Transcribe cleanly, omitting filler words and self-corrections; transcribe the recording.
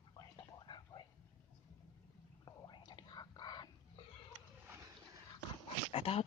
Euy, itu beunang euy. Aduh, aing jadi hakan. Eta.